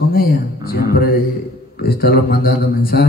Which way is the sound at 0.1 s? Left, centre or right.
Left.